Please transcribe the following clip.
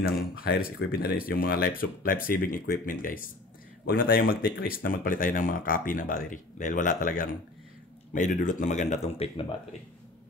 Ng high risk equipment na is yung mga life saving equipment, guys. Huwag na tayong mag-take risk na magpalit tayo ng mga copy na battery dahil wala talagang maidudulot na maganda tong fake na battery.